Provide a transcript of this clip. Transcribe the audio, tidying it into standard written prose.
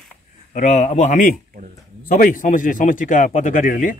र अब हामी सबै समष्टिका पदाधिकारीहरूले।